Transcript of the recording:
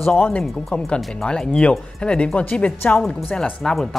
Rõ nên mình cũng không cần phải nói lại nhiều. Thế là đến con chip bên trong thì cũng sẽ là Snapdragon.